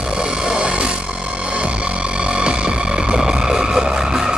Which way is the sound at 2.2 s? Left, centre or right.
Right.